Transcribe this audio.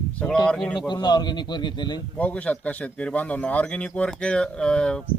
सगळं ऑर्गॅनिक? पूर्ण पूर्ण ऑर्गॅनिक वर घेतलेलं आहे. बघू शकता शेतकरी बांधवांनो, ऑर्गॅनिक वर.